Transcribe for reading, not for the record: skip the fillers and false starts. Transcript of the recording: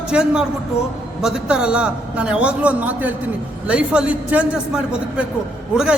Change ಮಾಡಿಬಿಟ್ಟು ಬದುಕ್ತಾರಲ್ಲ. ನಾನು ಯಾವಾಗಲೂ ಒಂದು ಮಾತು ಹೇಳ್ತೀನಿ, ಲೈಫಲ್ಲಿ ಚೇಂಜಸ್ ಮಾಡಿ ಬದುಕಬೇಕು ಹುಡುಗ.